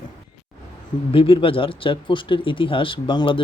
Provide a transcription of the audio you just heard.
বিবিরবাজার চেকপোস্টের ইতিহাস বাংলাদেশ।